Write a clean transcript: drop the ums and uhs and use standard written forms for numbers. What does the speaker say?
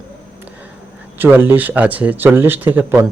44 আছে, 40 থেকে